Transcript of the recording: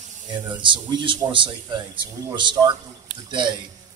And so we just want to say thanks, and we want to start the day.